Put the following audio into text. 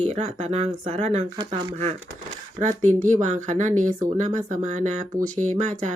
Ratanaṃ saraṇaṃ gatamha, rattindivaṃ khaṇakhaṇesu namassamānā, pūjema